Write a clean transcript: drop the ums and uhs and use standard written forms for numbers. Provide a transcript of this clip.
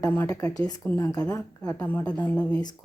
టమాటా cut చేసుకున్నాం కదా, ఆ టమాటా దానిలో వేసుకొని.